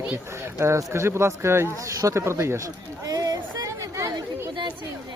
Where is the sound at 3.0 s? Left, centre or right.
Right.